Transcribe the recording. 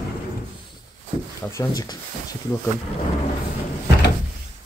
Tavşancık. Çekil bakalım.